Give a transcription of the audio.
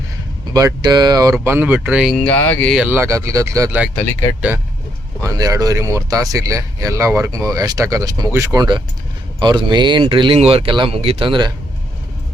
But ಅವ್ರು ಬಂದುಬಿಟ್ರೆ ಹಿಂಗಾಗಿ ಎಲ್ಲ ಗದ್ಲ ಗದ್ಲ ಗದ್ಲಾಗಿ ತಲೆ ಕೆಟ್ಟು ಒಂದು 2.5-3 ತಾಸು ಇಲ್ಲೇ ಎಲ್ಲ ವರ್ಕ್ ಎಷ್ಟಾಕದಷ್ಟು ಮುಗಿಸ್ಕೊಂಡು, ಅವ್ರದ್ದು main drilling work ಎಲ್ಲ ಮುಗೀತಂದ್ರೆ.